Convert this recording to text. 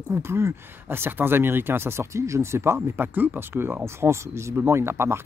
Plu à certains Américains à sa sortie, je ne sais pas, mais pas que, parce qu'en France, visiblement, il n'a pas marqué.